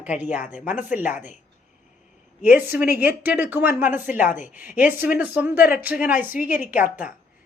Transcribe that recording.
കഴിയാതെ, മനസ്സില്ലാതെ, യേശുവിനെ ഏറ്റെടുക്കുവാൻ മനസ്സില്ലാതെ, യേശുവിനെ സ്വന്തം രക്ഷകനായി സ്വീകരിക്കാത്ത.